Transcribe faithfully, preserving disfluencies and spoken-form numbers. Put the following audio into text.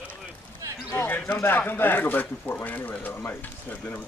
Come back, come back. I gotta go back to Fort Wayne anyway, though. I might just have dinner with.